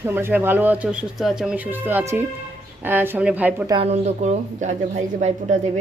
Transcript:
তোমরা সবাই ভালো আছো, সুস্থ আছো, আমি সুস্থ আছি। সামনে ভাইফোঁটা আনন্দ করো, যা যা ভাই যে ভাইফোঁটা দেবে।